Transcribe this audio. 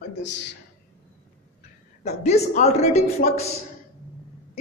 Like this. Now this alternating flux